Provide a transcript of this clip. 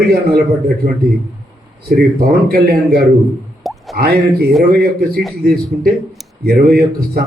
నిలబడ్డటువంటి శ్రీ పవన్ కళ్యాణ్ గారు ఆయనకి 21 సీట్లు తీసుకుంటే 21 స్థానం.